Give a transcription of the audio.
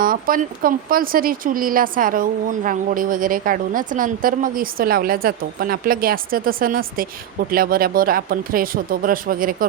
पण कंपल्सरी चुलीला सारवून, रांगोळी वगैरे काढूनच नंतर मग इस्तो लावला जातो. पण आपलं गॅसचं तसं नसते. उठल्याबरोबर आपण फ्रेश होतो, ब्रश वगैरे करतो.